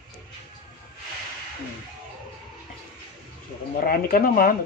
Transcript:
So kung marami ka naman,